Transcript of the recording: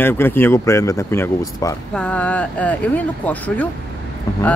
Neki njegov predmet, neku njegovu stvar. Pa, imam jednu košulju.